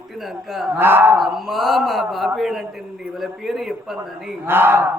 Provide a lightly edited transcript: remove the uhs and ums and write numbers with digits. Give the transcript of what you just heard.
పుట్టినాక అమ్మా మా బాపేడంటే ఎవరి పేరు చెప్పన్నని.